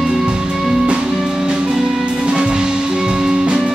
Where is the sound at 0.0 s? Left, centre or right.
Centre.